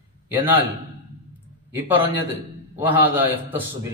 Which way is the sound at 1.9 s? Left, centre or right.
Centre.